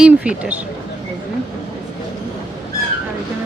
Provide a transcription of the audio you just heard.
ফিটের। আর এখানে।